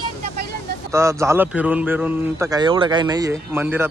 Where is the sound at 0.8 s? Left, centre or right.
Centre.